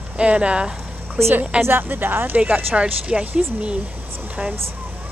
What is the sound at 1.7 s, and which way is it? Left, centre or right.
Speech, right.